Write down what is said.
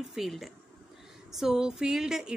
Field. So field.